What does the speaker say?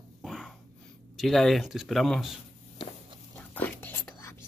Sí, Gael, te esperamos. No cortes todavía.